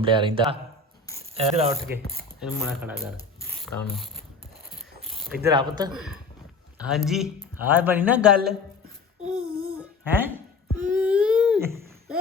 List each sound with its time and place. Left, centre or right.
0.0 s speech: centre
2.4 s speech: centre
3.6 s mechanisms: centre
5.0 s pulleys: centre
5.5 s speech: centre
6.9 s speech: centre
9.6 s a sound: centre